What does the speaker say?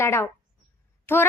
Ladav.